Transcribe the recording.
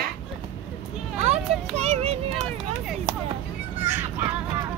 I want to play Raining on Roses.